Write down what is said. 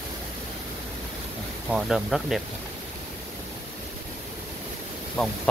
Hoa đơm rất đẹp. Bông.